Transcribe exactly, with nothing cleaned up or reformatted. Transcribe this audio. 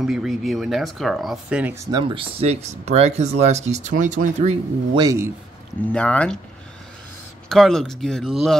Be reviewing NASCAR Authentics number six, Brad Keselowski's twenty twenty-three Wave nine. Car looks good. Love.